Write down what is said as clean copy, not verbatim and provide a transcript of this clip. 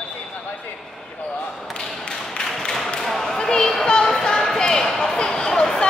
先，係咪先？2號啊！天高3次，綠色2號。